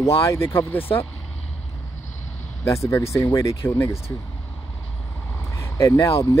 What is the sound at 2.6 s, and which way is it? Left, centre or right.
Speech, left.